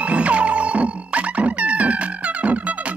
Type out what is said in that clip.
(no speech)